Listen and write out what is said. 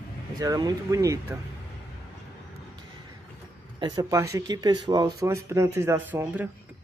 Mas ela é muito bonita. Essa parte aqui, pessoal, são as plantas da sombra.